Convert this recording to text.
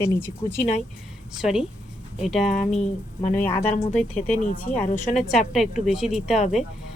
নিয়েছি, কুচি নয়, সরি, এটা আমি মানে ওই আদার মতোই থেতে নিয়েছি। আর রসুনের চাপটা একটু বেশি দিতে হবে।